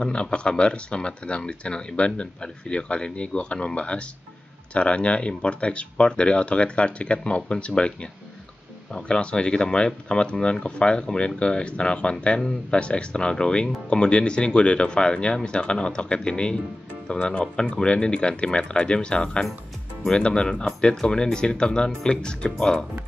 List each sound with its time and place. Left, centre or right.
0.0 s speech: centre